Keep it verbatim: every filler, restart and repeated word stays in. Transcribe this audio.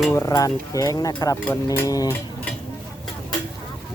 ดูร้านแกงนะครับวันนี้